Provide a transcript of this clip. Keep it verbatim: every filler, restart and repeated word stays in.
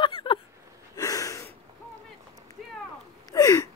Calm it down.